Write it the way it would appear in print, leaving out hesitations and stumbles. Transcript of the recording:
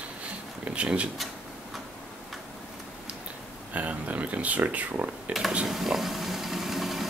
We can change it, and then we can search for a specific block.